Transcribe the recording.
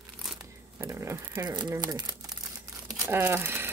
I don't know. I don't remember.